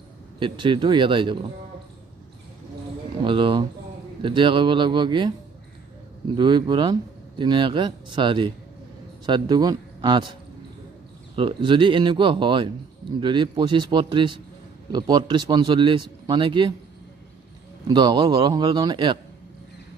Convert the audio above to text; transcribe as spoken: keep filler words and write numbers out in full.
এই থ্ৰীটো ইয়াত আহি যাব। আৰু তেতিয়া কৰিব লাগিব কি, দুই পূৰণ তিনি একে চাৰি, চাৰি দুগুণ আঠ। আৰু যদি এনেকুৱা হয়, যদি পঁচিছ পঁয়ত্ৰিছ, পঁয়ত্ৰিছ পঞ্চল্লিছ, মানে কি দহকৰ ঘৰৰ সংখ্যাটো তাৰমানে এক।